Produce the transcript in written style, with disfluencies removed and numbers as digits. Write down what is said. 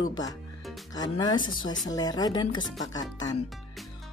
Berubah karena sesuai selera dan kesepakatan.